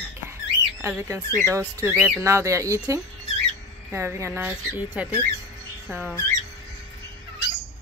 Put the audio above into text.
Okay. As you can see, those two there, now they are eating. They're having a nice eat at it. So.